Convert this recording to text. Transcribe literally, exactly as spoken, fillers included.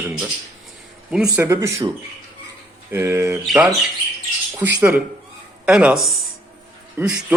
Bunun sebebi şu. Ee, ben kuşların en az üç dört.